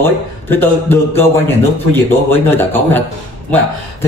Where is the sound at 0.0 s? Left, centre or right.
Centre.